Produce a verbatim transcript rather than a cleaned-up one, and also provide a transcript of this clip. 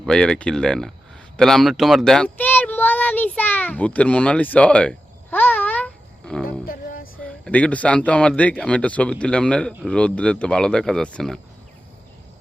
ভাইয়ারা খিল দেয় না। তাহলে আপনার তোমার দেন। ভূতের মোনালিসা। ভূতের মোনালিসা হয়? হ্যাঁ। ও। এদিকে একটু শান্ত আমার দিক, আমি একটা ছবি তুলে, আপনার রোদ্রে তো ভালো দেখা যাচ্ছে না।